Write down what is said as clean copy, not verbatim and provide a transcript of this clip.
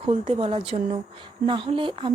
খুলতে বলার জন্য, না হলে আমি।